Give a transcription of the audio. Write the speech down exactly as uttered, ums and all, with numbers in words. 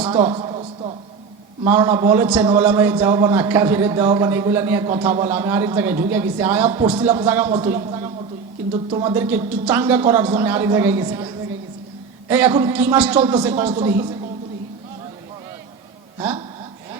মাওলানা বলেছেন ওলামায়ে দেওবন্দ, আকাবিরে দেওবন্দ, এগুলা নিয়ে কথা বলা। আমি আরেক জায়গায় ঢুকে গেছি, আয়াত পড়ছিলাম জায়গা মতোই, কিন্তু তোমাদেরকে একটু চাঙ্গা করার জন্য আরেক জায়গায় গেছি। এই এখন কি মাস চলতেছে কত দেখি? হ্যাঁ।